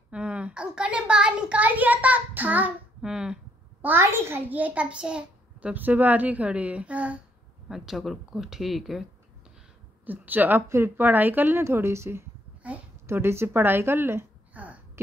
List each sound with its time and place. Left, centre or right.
0.1 s a child's voice: centre
3.0 s speech: centre
3.8 s speech: right
4.5 s a child's voice: centre
7.6 s speech: centre
10.0 s speech: right
14.5 s a sound: centre